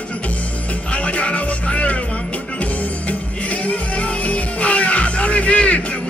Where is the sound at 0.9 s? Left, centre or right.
Left.